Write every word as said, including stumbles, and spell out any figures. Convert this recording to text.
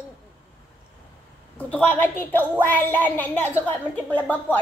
Surat mati Tok Wan lah, nak nak surat mati pula bapak.